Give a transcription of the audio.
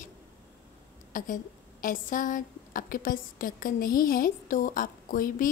अगर ऐसा आपके पास ढक्कन नहीं है तो आप कोई भी।